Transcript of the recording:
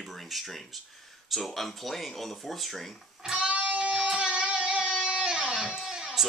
Neighboring strings. So I'm playing on the fourth string. So